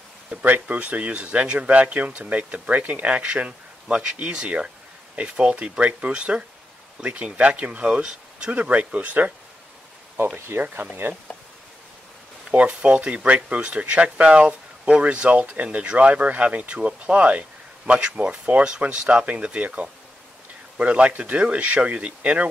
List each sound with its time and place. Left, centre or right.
0.4 s speech: right; by 8.5 s centre
8.5 s speech: right
10.1 s speech: right
10.6 s speech: right
12.5 s speech: right